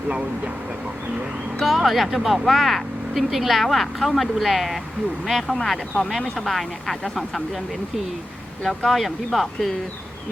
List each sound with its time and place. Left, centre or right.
0.1 s speech: right
1.6 s speech: centre
8.6 s speech: centre